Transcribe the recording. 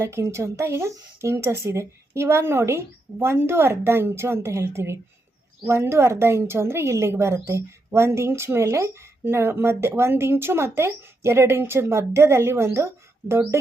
ಇಂಚು ಅಂತ ಈಗ ಇಂಚಸ್ ಇದೆ. ಇವಾಗ ನೋಡಿ, 1.5 ಇಂಚು ಅಂತ ಹೇಳ್ತೀವಿ. 1.5 ಇಂಚು ಅಂದರೆ ಇಲ್ಲಿಗೆ ಬರುತ್ತೆ. 1 ಇಂಚ್ ಮೇಲೆ ಮಧ್ಯ 1 ಇಂಚು ಮತ್ತು 2 ಇಂಚು ಮಧ್ಯದಲ್ಲಿ ಒಂದು ದೊಡ್ಡ.